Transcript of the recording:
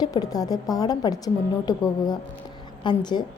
ഒറ്റപ്പെടുത്താതെ പാഠം പഠിച്ച് മുന്നോട്ട് പോകുക. 5.